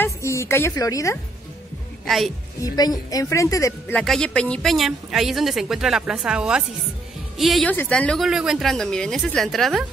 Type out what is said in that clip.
Y calle Florida. Ahí, y enfrente de la calle Peña y Peña, ahí es donde se encuentra la Plaza Oasis. Y ellos están luego, luego entrando, miren, esa es la entrada.